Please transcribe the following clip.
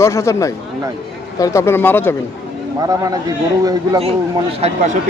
10,000 নাই? নাই। তাহলে তো আপনারা মারা যাবেন। মারা মানে কি, গরু এইগুলা গরু মানে 60-62।